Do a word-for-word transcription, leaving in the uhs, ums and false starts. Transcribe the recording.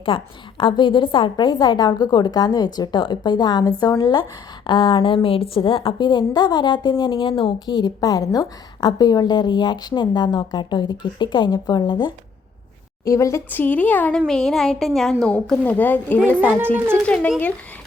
അപ്പോൾ ഇതൊരു സർപ്രൈസ് ആയിട്ട് അവൾക്ക് കൊടുക്കാമെന്ന് വെച്ചു കേട്ടോ. ഇപ്പോൾ ഇത് ആമസോണിൽ ആണ് മേടിച്ചത്. അപ്പോൾ ഇതെന്താ വരാത്തതെന്ന് ഞാനിങ്ങനെ നോക്കി ഇരിപ്പായിരുന്നു. അപ്പോൾ ഇവളുടെ റിയാക്ഷൻ എന്താണെന്ന് നോക്കാം കേട്ടോ. ഇത് കിട്ടിക്കഴിഞ്ഞപ്പോൾ ഉള്ളത് ഇവളുടെ ചിരിയാണ് മെയിനായിട്ട് ഞാൻ നോക്കുന്നത്. ഇവൾ ചിരിച്ചിട്ടുണ്ടെങ്കിൽ.